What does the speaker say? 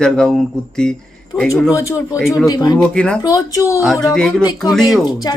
Gown, kurti, এগুলো তুলবো কিনা, প্রচুর। আর যদি এগুলো তুলিও,